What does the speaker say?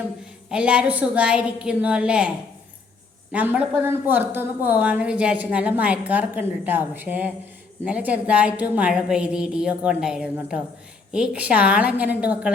എല്ലാവരും സുഖമായിരിക്കുന്നു അല്ലേ? നമ്മളിപ്പോൾ ഒന്ന് പുറത്തൊന്ന് പോകാമെന്ന് വിചാരിച്ചു. നല്ല മഴക്കാറൊക്കെ ഉണ്ട് കേട്ടോ. പക്ഷേ ഇന്നലെ ചെറുതായിട്ട് മഴ പെയ്ത് ഇടിയൊക്കെ ഉണ്ടായിരുന്നു കേട്ടോ. ഈ ഷാൾ എങ്ങനെയുണ്ട് മക്കളെ?